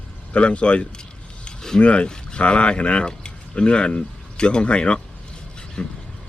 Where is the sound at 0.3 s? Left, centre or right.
Left.